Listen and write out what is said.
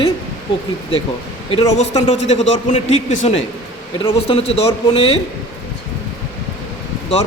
প্রকৃতি দেখো, এটার অবস্থানটা হচ্ছে দেখো দর্পণের ঠিক পেছনে। এটার অবস্থান হচ্ছে দর্পণের।